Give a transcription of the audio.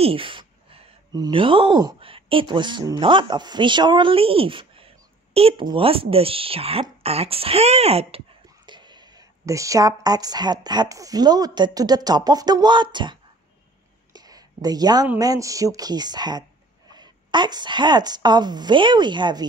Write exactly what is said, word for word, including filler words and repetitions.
Leaf. No, it was not a fish or a leaf. It was the sharp axe head. The sharp axe head had floated to the top of the water. The young man shook his head. Axe heads are very heavy.